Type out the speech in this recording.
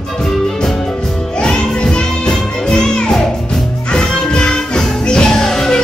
Every day, every day, I got the blues.